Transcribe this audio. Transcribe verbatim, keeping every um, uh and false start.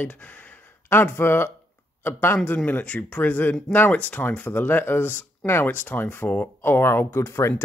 Advert, abandoned military prison. Now it's time for the letters. Now it's time for our old good friend.